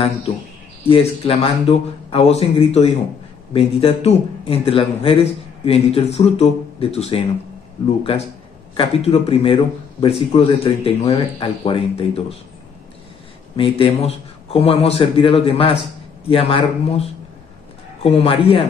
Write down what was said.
Santo, y exclamando a voz en grito dijo: Bendita tú entre las mujeres y bendito el fruto de tu seno. Lucas capítulo 1, versículos del 39 al 42. Meditemos cómo debemos servir a los demás y amarnos como María.